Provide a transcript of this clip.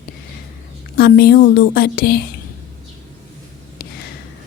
ငါမင်းကိုလိုအပ်တယ်။